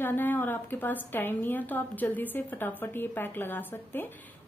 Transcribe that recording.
जाना है और आपके पास टाइम नहीं है तो आप जल्दी से फटाफट ये पैक लगा सकते हैं।